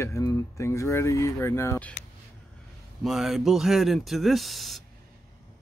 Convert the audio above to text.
Getting things ready right now. My bullhead into this.